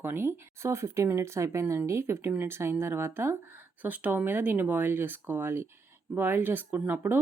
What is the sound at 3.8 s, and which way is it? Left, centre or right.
Speech, right.